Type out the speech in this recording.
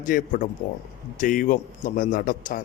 പരാജയപ്പെടുമ്പോൾ ദൈവം നമ്മെ നടത്താൻ.